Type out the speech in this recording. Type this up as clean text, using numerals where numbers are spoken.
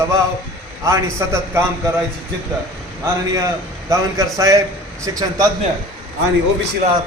स्वभाव आणि सतत काम करायची जिद्द. माननीय दावणकर साहेब शिक्षण तज्ज्ञ आणि ओबीसीला.